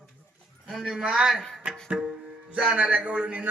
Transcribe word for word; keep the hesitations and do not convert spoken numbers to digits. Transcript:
म्हणली माय, जाणाऱ्या गवळणी.